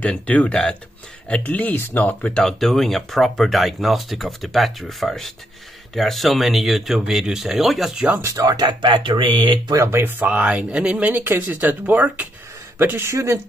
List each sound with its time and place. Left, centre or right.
0.0 s speech: centre
2.2 s speech: centre
7.9 s speech: centre
8.4 s speech: right
9.8 s speech: right